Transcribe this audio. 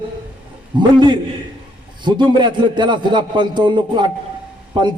मंदिर सुदुंबऱ्यातलं, त्याला सुद्धा 55.